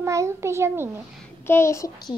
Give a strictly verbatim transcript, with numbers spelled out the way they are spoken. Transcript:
Mais um pijaminha, que é esse aqui.